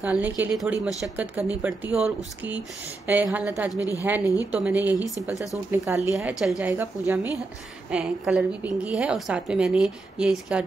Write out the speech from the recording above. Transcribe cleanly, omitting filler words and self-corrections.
निकालने के लिए थोड़ी मशक्क़त करनी पड़ती है और उसकी हालत आज मेरी है नहीं, तो मैंने यही सिंपल सा सूट निकाल लिया है, चल जाएगा पूजा में। कलर भी पिंक ही है और साथ में मैंने ये इसका।